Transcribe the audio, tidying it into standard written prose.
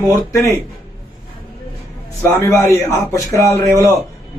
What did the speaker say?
మూర్తిని స్వామివారి ఆ పుష్కరాల రేవులో.